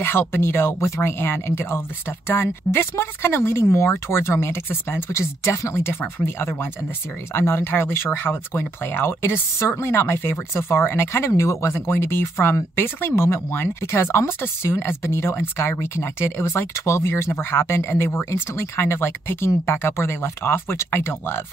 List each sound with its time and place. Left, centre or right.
0.0 s speech: left
1.2 s speech: left